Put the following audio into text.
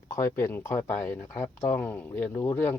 ค่อยเป็นค่อยไปนะครับ ต้องเรียนรู้เรื่อง